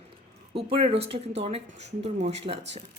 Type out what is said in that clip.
উপরের রোস্টটা কিন্তু অনেক সুন্দর মশলা আছে।